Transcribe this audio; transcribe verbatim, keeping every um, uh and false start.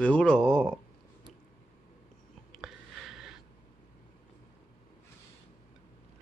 왜 울어?